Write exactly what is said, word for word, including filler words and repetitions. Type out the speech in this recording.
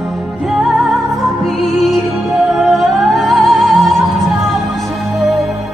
Never be enough. Towers of gold.